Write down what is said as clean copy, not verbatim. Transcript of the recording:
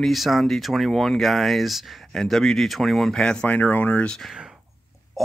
Nissan D21 guys and WD21 Pathfinder owners.